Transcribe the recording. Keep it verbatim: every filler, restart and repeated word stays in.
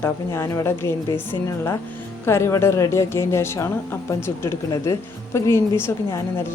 അപ്പോൾ ഞാനിവിടെ ഗ്രീൻ പീസിനുള്ള കറി ഇവിടെ റെഡിയാക്കിയതിന് ശേഷമാണ് അപ്പം ചുട്ടെടുക്കുന്നത്. അപ്പോൾ ഗ്രീൻ പീസൊക്കെ ഞാൻ ഇന്നലെ.